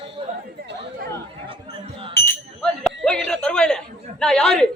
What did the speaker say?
போகின்ற தருவாயில நான் யாரு?